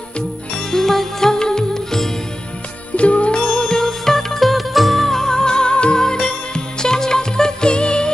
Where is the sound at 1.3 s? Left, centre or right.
Left.